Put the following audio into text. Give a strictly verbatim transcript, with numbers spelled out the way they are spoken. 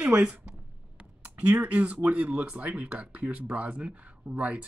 Anyways, here is what it looks like. We've got Pierce Brosnan right